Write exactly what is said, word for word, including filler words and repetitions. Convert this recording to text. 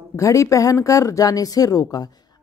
घड़ी पहनकर जाने से रोका।